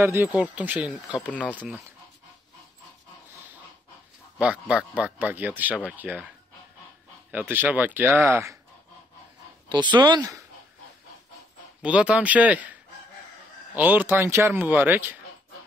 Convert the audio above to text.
Diye korktum şeyin kapının altından. Bak bak bak bak, yatışa bak ya. Yatışa bak ya. Tosun. Bu da tam şey. Ağır tanker mübarek.